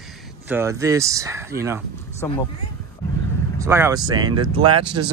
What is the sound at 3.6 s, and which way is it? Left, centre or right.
Speech, centre.